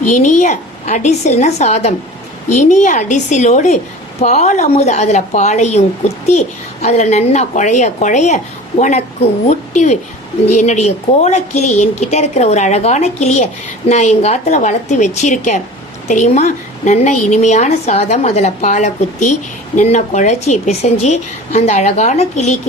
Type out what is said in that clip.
இனிய அடிசில்னா சாதம், இனிய அடிசிலோடு பால் அமுது, அதில் பாலையும் குத்தி அதில் நன்னா குழைய குழைய உனக்கு ஊட்டி என்னுடைய கோலக்கிளி, என்கிட்ட இருக்கிற ஒரு அழகான கிளியை நான் எங்கள் ஆற்றுல வளர்த்து வச்சிருக்கேன் தெரியுமா? நல்ல இனிமையான சாதம், அதில் பாலை குத்தி நல்லா குழச்சி பிசைஞ்சு அந்த அழகான கிளிக்கு.